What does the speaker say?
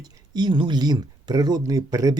Інулін – природний пребіотик.